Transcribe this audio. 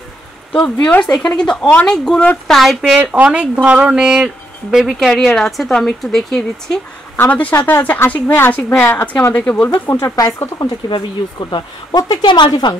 তো ভিউয়ার্স, এখানে কিন্তু অনেকগুলো টাইপের অনেক ধরনের বেবি ক্যারিয়ার আছে, তো আমি একটু দেখিয়ে দিচ্ছি। আমাদের সাথে আছে আশিক ভাই। আশিক ভাই আজকে আমাদেরকে বলবে কোনটার প্রাইস কত, কোনটা কিভাবে ইউজ করতে হয়। প্রত্যেকটাই মাল্টিফাংশন।